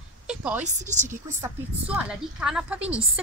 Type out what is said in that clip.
E poi si dice che questa pezzuola di canapa venisse